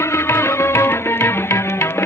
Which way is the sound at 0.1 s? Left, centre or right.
Left.